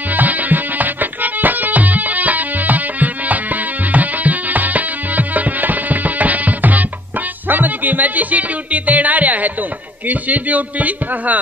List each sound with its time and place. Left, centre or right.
0.1 s music: right
10.0 s a man's voice: right